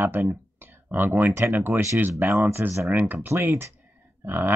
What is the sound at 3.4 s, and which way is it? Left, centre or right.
Speech, right.